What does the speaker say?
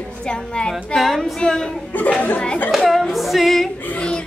Don't let them see. Don't let them see.